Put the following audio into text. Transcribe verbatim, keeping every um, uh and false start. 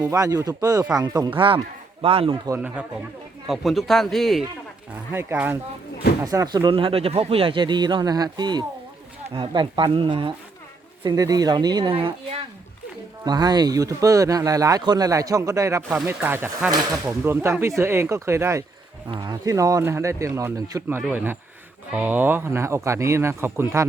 มู่บ้านยูทูบเบอร์ฝั่งตรงข้ามบ้านลุงพลนะครับผมขอบคุณทุกท่านที่อ่าให้การ อ่าสนับสนุนนะฮะโดยเฉพาะผู้ใหญ่ใจดีเนาะนะฮะที่ อ่าแบ่งปันนะฮะ สิ่งดีๆเหล่านี้นะฮะ มาให้ยูทูบเบอร์นะหลายๆ คนหลาย ๆ ช่องก็ได้รับความเมตตาจากท่านนะครับผมรวมทั้งพี่เสือเองก็เคยได้อ่าที่นอนนะฮะได้เตียงนอนหนึ่งชุดมาด้วยนะฮะขอนะโอกาสนี้นะขอบคุณท่าน